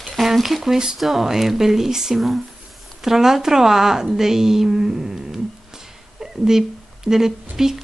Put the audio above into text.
E anche questo è bellissimo. Tra l'altro ha delle piccole.